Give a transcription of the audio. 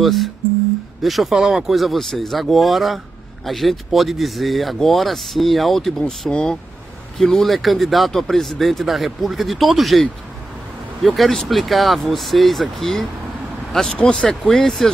Deixa eu falar uma coisa a vocês. Agora a gente pode dizer, agora sim, alto e bom som, que Lula é candidato a presidente da República de todo jeito. E eu quero explicar a vocês aqui as consequências.